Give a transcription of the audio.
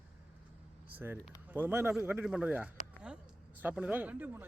சரி, போதுமா? என்ன அப்படி கண்டினியூ பண்ணுறியா? ஸ்டாப் பண்ணிடுவாங்க. கண்டிப்பாக.